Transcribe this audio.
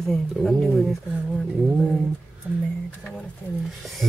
I'm doing this because I want to, but I'm mad because I want to finish.